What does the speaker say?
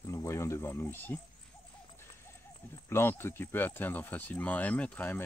Que nous voyons devant nous ici. Une plante qui peut atteindre facilement 1 mètre à 1,5